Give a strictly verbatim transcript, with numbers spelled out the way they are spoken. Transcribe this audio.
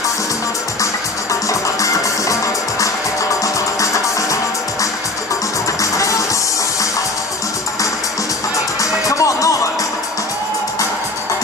Come on, Nova!